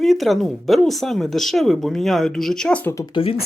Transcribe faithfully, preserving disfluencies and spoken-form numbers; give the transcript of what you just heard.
Повітря, ну, беру саме дешевий, бо міняю дуже часто, тобто він.